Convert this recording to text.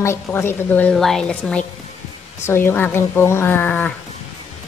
Mic po kasi ito, dual wireless mic. So yung akin pong